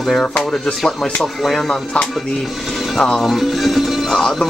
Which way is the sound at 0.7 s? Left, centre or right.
Left.